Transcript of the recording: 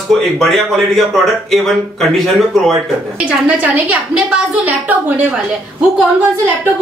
को एक बढ़िया क्वालिटी का product A1 condition में प्रोवाइड करते हैं। ये जानना चाह रहे हैं कि अपने पास जो लैपटॉप होने वाले हैं वो कौन कौन से लैपटॉप?